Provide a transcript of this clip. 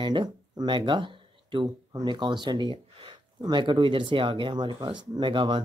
And omega 2 हमने constant लिया, omega 2 इधर से आ गया हमारे पास ओमेगा 1।